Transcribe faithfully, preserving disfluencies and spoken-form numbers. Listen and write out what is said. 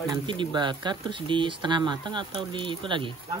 Nanti dibakar terus di setengah matang atau di itu lagi?